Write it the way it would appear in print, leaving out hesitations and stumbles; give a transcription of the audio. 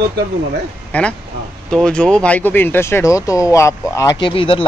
बहुत कर दूंगा मैं, है ना। हाँ। तो जो भाई को भी इंटरेस्टेड हो तो आप आके भी इधर।